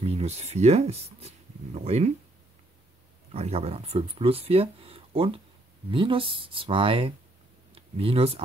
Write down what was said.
Minus 4 ist 9. Ich habe dann 5 plus 4 und minus 2 minus